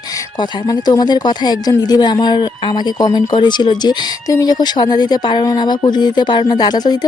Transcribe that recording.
কথা, মানে তোমাদের কথা একজন দিদিভাই আমাকে কমেন্ট করেছিল যে তুমি যখন সন্ধ্যা দিতে পারো না বা পুজো দিতে পারো না, দাদা তো দিতে।